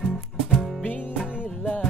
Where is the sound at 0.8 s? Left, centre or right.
Left.